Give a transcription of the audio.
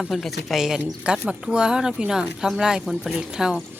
เพิ่นก็สิไปกัดหมากถั่วเฮาเนาะพี่น้อง ทำลายผลผลิตเฮา